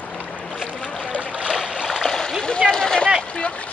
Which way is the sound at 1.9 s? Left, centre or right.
Centre.